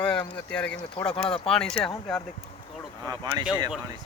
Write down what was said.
હવે અત્યારે કેમ કે થોડા ઘણા તો પાણી છે, શું કે હાર્દિક? હા, પાણી છે, પાણી.